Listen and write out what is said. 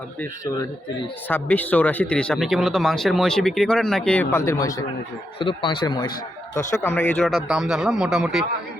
26 84 30। 26 84 30। আপনি কি মূলত মাংসের মহিষই বিক্রি করেন নাকি পালতির মহিষ? শুধু মাংসের মহিষ। দর্শক, আমরা এই জোড়াটার দাম জানলাম মোটামুটি।